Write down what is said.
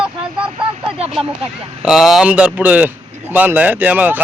खासदार चालतोय ते आपला मुकाट्या. आमदार पुढे बांधलाय त्या मागं.